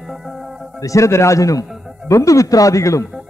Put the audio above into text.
ദശരഥരാജനും ബന്ധുമിത്രാദികളും.